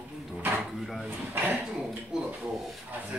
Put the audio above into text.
どれぐらい？いつも向こうだと。